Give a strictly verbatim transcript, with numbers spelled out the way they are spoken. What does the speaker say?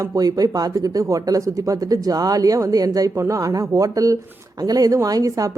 போய் போய் பார்த்துக்கிட்டு ஹோட்டலை சுற்றி பார்த்துட்டு ஜாலியாக வந்து என்ஜாய் பண்ணோம். ஆனால் ஹோட்டல் அங்கெல்லாம் எதுவும் வாங்கி சாப்பிட.